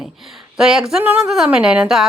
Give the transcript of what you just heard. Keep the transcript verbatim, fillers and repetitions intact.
তো একজন ননদ জামাই নাই না, তো।